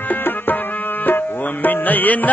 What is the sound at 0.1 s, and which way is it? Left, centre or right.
Music, left.